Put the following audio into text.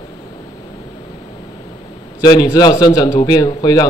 所以你知道生成图片会让。